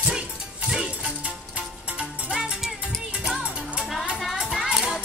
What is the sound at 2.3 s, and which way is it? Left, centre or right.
Music, centre.